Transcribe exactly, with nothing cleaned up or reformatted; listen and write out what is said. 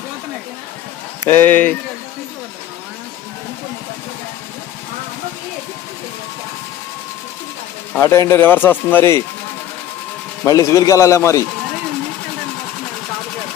ఏయ్, ఆటో ఏంటి రివర్స్ వస్తుంది మరి? మళ్ళీ సివిల్కి వెళ్ళాలే మరి.